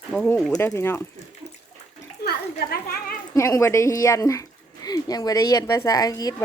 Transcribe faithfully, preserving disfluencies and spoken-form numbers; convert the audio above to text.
บ่ฮู้เด้อพี่น้อง มาอึกกับภาษา ยังบ่ได้เรียน ยังบ่ได้เรียนภาษาอังกฤษ